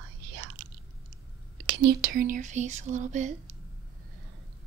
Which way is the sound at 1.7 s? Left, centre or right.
Right.